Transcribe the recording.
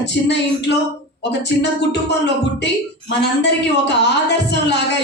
చిన్న ఇంట్లో ఒక చిన్న కుటుంబంలో పుట్టి మనందరికీ ఒక ఆదర్శం లాగా.